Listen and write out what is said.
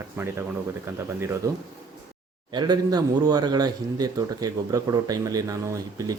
Cut ಮಾಡಿ ತಗೊಂಡು ಹೋಗೋದಕ್ಕಂತ ಬಂದಿರೋದು. 2ರಿಂದ 3 ವಾರಗಳ ಹಿಂದೆ ತೋಟಕ್ಕೆ ಗೊಬ್ಬರ ಕೊಡೋ ಟೈಮಲ್ಲಿ ನಾನು ಹಿಪ್ಪಿಲಿ.